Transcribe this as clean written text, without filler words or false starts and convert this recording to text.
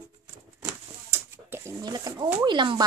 แกะอย่างนี้แล้วกัน โอ้ยลำบ